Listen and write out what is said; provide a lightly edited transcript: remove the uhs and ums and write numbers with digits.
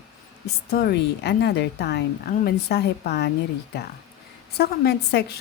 Story another time, ang mensahe pa ni Rica. Sa comment section,